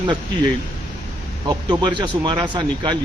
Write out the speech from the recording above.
नक्की येईल. ऑक्टोबरच्या सुमारास हा निकाल.